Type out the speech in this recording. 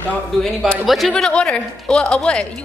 Don't do anybody. What you gonna order? What?